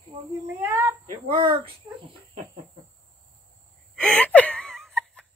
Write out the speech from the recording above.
Will you me up? It works.